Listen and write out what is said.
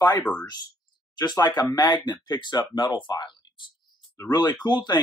fibers, just like a magnet picks up metal filings. The really cool thing